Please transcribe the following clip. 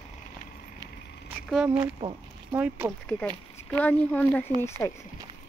ちくわもう一本つけたい。ちくわ2本出しにしたいですね。